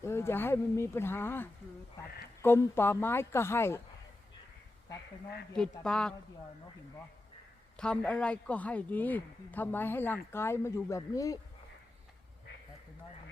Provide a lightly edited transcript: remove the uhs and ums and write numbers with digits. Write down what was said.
เอออย่าให้มันมีปัญหา กรมป่าไม้ก็ให้ ปิดปาก ทำอะไรก็ให้ดีทำไมให้ร่างกายมาอยู่แบบนี้